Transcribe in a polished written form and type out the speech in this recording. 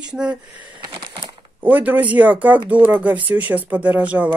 Ой, друзья, как дорого все сейчас подорожало.